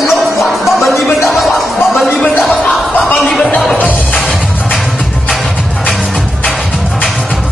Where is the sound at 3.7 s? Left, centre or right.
Left.